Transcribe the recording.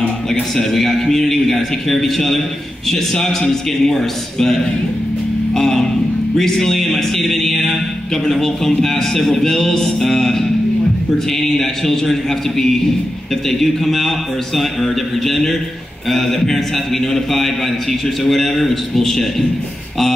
Like I said, we got community, we got to take care of each other. Shit sucks and it's getting worse, but recently in my state of Indiana, Governor Holcomb passed several bills pertaining that children have to be, if they do come out or a different gender, their parents have to be notified by the teachers or whatever, which is bullshit.